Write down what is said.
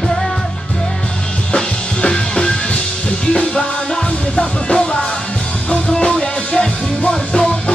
Se dívá na mě zase znova, kontroluje všechny moje slova.